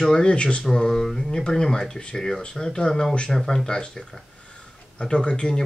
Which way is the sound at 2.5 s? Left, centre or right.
Centre.